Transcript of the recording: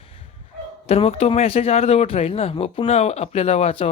तर मग तो मेसेज अर्धवट राहील ना, मग पुन्हा आपल्याला वाचावं.